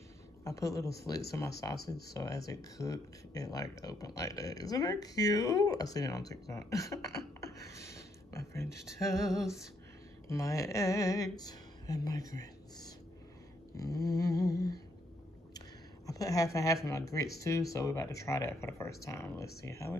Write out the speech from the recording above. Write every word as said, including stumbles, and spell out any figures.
I put little slits in my sausage so as it cooked, it like opened like that. Isn't that cute? I seen it on TikTok. My French toast, my eggs, and my grits. Mm. I put half and half in my grits too, so we're about to try that for the first time. Let's see how it